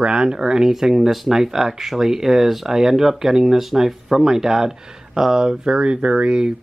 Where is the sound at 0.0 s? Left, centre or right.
Right.